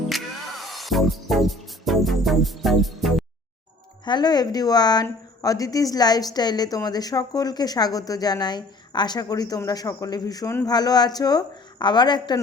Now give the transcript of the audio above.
Hello everyone, Aditi's লাইফস্টাইলে তোমাদের সকলকে স্বাগত জানাই। আশা করি তোমরা সকলে ভীষণ ভালো আছো। আবার একটা